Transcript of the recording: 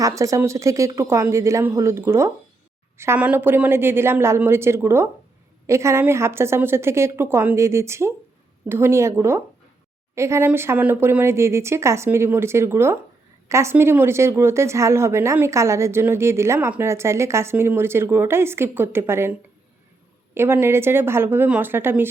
Half চা চামচের থেকে একটু কম দিয়ে দিলাম হলুদ গুঁড়ো। সামান্য পরিমাণে দিয়ে দিলাম লাল মরিচের গুঁড়ো। এখানে আমি হাফ চা চামচের থেকে একটু কম দিয়ে দিচ্ছি ধনিয়া গুঁড়ো। এখানে আমি সামান্য পরিমাণে দিয়ে দিচ্ছি কাশ্মীরি মরিচের গুঁড়ো। কাশ্মীরি মরিচের গুঁড়োতে ঝাল হবে না, আমি কালারের জন্য দিয়ে দিলাম। আপনারা চাইলে কাশ্মীরি মরিচের গুঁড়োটা স্কিপ করতে পারেন। এবার নেড়েচেড়ে ভালোভাবে মশলাটা মিশিয়ে।